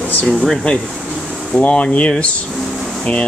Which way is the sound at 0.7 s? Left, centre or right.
Left.